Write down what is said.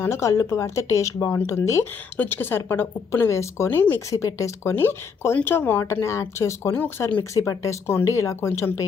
కల్లుప్పు వాడితే టేస్ట్ బాగుంటుంది. రుచికి సరిపడా ఉప్పును వేసుకొని మిక్సీ పెట్టేసుకొని కొంచెం వాటర్ని యాడ్ చేసుకొని ఒకసారి మిక్సీ పట్టేసుకోండి. ఇలా కొంచెం.